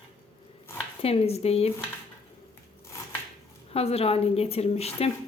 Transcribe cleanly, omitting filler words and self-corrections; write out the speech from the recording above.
Temizleyip hazır hale getirmiştim.